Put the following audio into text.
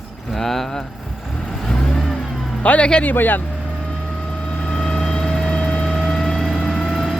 ถอยได้แค่นี้บ่ยัน